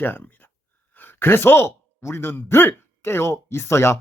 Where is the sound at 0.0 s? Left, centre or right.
Left.